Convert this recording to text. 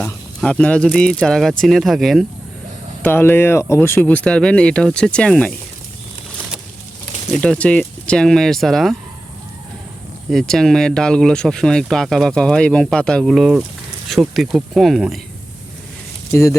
আপনারা যদি চারা গাছ চিনে থাকেন তাহলে অবশ্যই বুঝতে পারবেন এটা হচ্ছে চ্যাংমাই। এটা হচ্ছে চ্যাংমাইয়ের চারা। এই চ্যাংমাইয়ের ডালগুলো সবসময় একটু আঁকা বাঁকা হয় এবং পাতাগুলোর শক্তি খুব কম হয়। এই যে।